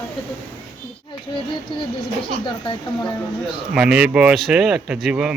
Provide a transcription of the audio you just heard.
হ্যাঁ, থেকে বেশি বেশি দরকার একটা মনের মানুষ। মানে এই বয়সে একটা জীবন।